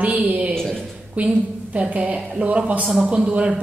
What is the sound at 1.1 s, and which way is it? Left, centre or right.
A woman's voice, right.